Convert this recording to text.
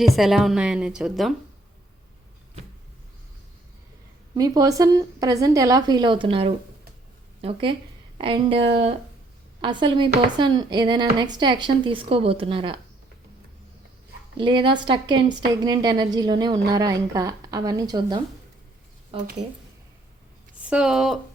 ఎలా ఉన్నాయని చూద్దాం. మీ పర్సన్ ప్రజెంట్ ఎలా ఫీల్ అవుతున్నారు? ఓకే, అండ్ అసలు మీ పర్సన్ ఏదైనా నెక్స్ట్ యాక్షన్ తీసుకోబోతున్నారా లేదా స్టక్ అండ్ స్టెగ్నెంట్ ఎనర్జీలోనే ఉన్నారా ఇంకా, అవన్నీ చూద్దాం. Okay, so.